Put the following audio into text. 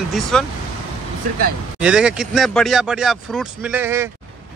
This one? ये देखिए कितने बढ़िया बढ़िया फ्रूट्स मिले हैं।